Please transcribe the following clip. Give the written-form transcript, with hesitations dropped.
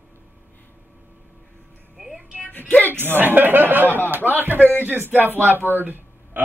Kix! No. Rock of Ages, Def Leppard.